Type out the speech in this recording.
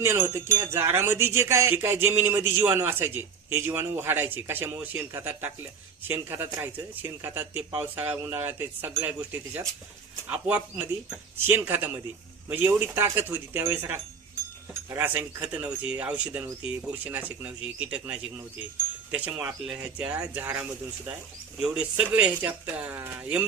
विज्ञान होतं की या झाडामध्ये जे काय जमिनीमध्ये जीवाणू असायचे, हे जीवाणू वाढायचे. कशामुळे? शेणखतात टाकल्या, शेणखतात राहायचं, शेणखतात ते पावसाळा, उन्हाळा, ते सगळ्या गोष्टी त्याच्यात आपोआप मध्ये शेणखतामध्ये, म्हणजे एवढी ताकद होती त्यावेळेस. रासायनिक खतं नव्हते, औषधं नव्हते, बुरशीनाशक नव्हते, कीटकनाशक नव्हते. त्याच्यामुळे आपल्याला ह्याच्या झाडामधून सुद्धा एवढे सगळे ह्याच्यात.